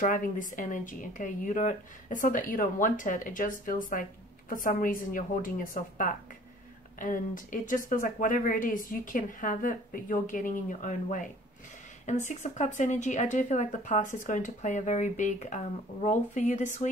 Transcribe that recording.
Driving this energy, okay? You don't, it's not that you don't want it, it just feels like for some reason you're holding yourself back. And it just feels like whatever it is, you can have it, but you're getting in your own way. And the Six of Cups energy, I do feel like the past is going to play a very big role for you this week.